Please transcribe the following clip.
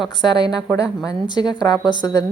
ఒకసారి అయినా కూడా మంచిగా క్రాప్ వస్తుందండి.